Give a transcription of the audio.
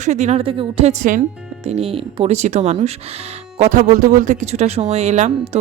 দিনহাটা থেকে উঠেছেন, তিনি পরিচিত মানুষ। কথা বলতে বলতে কিছুটা সময় এলাম। তো।